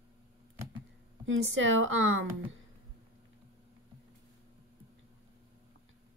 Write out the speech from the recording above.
And so,